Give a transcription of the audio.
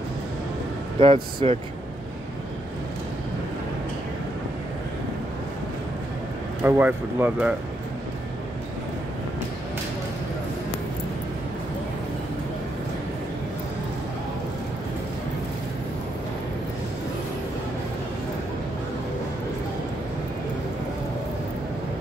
That's sick. My wife would love that.